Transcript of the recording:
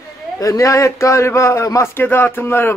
Nihayet galiba maske dağıtımları